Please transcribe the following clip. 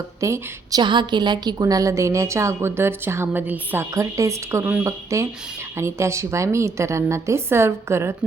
बघते. चहा केला की कुणाला देण्याच्या अगोदर चहामधील साखर टेस्ट करून बघते आणि त्याशिवाय मी इतरांना ते सर्व करत.